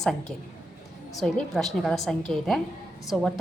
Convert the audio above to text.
ಸಂಖ್ಯೆ. ಸೊ ಇಲ್ಲಿ ಪ್ರಶ್ನೆಗಳ ಸಂಖ್ಯೆ ಇದೆ. ಸೊ ಒಟ್ಟು.